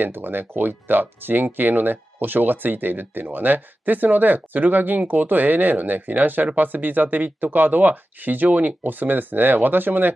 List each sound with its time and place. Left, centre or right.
0.0 s speech: right